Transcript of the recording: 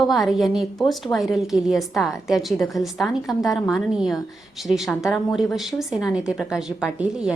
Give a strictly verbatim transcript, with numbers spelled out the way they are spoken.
पवार यांनी एक post viral केली असता त्याची दखल स्थानिक आमदार माननीय श्री शांताराम मोरे व शिवसेना नेते प्रकाशजी पाटील.